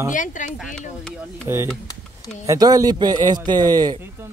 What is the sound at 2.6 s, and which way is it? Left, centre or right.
A man's voice, right.